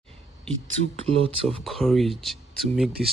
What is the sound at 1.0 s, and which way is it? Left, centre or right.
Speech, right.